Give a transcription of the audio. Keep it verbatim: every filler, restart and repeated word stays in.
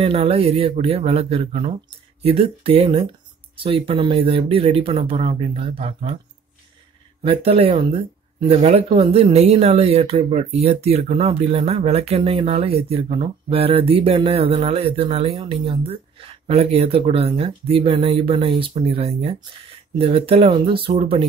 எண்ணெயினால் எரியக்கூடிய விளக்கு இருக்கணும். இது தேன். ஸோ இப்போ நம்ம இதை எப்படி ரெடி பண்ண போகிறோம் அப்படின்றத பார்க்கலாம். வெத்தலையை வந்து இந்த விளக்கு வந்து நெய்யினால் ஏற்ற ஏற்றி இருக்கணும். அப்படி இல்லைன்னா விளக்கெண்ணெயினால் ஏற்றி இருக்கணும். வேறு தீப எண்ணெய் அதனால் எதுனாலையும் நீங்கள் வந்து விளக்கு ஏற்றக்கூடாதுங்க. தீப எண்ணெய் ஈப எண்ணெய் யூஸ் பண்ணிடாதீங்க. இந்த வெத்தலை வந்து சூடு பண்ணி.